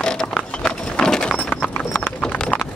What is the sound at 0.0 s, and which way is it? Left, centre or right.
Clip-clop, centre.